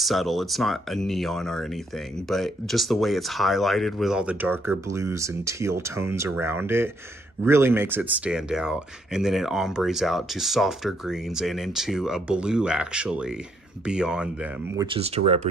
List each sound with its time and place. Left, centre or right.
0.0 s speech: centre
14.8 s speech: centre